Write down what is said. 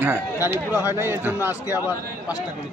গাড়ি পুরো হয় নাই, এর জন্য আজকে আবার 5টা করে।